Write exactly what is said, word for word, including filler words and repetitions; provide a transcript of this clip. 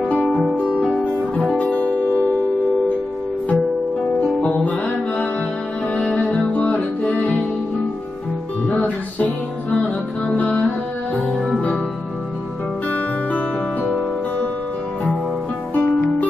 Oh my my, what a day. Nothing seems gonna come my way.